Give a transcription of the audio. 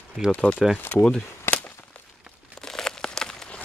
Já tá até podre.